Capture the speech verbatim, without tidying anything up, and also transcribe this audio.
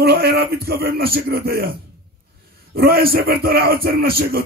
רואה רב מתכופף מנשק לו את היד. רואה ספר תורה עוצר מנשק אותו.